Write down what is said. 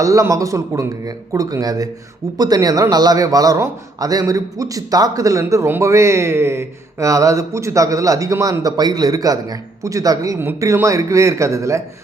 நல்ல மகசூல் கொடுக்குங்க. அது உப்பு தண்ணியாக இருந்தாலும் நல்லாவே வளரும். அதே மாதிரி பூச்சி தாக்குதல் வந்து ரொம்பவே, அதாவது பூச்சி தாக்குதல் அதிகமாக இந்த பயிரில் இருக்காதுங்க. பூச்சி தாக்குதல் முற்றிலுமாக இருக்கவே இருக்காது இதில்.